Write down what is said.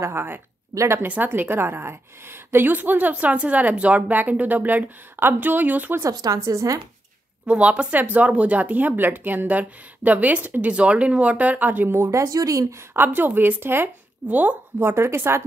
रहा है, ब्लड अपने साथ लेकर आ रहा है। The useful substances are absorb back into the blood. अब जो यूजफुल सब्सटेंसेज हैं वो वापस से एब्जॉर्ब हो जाती हैं ब्लड के अंदर। The waste dissolved in water are removed as urine. अब जो वेस्ट है वो वाटर के साथ।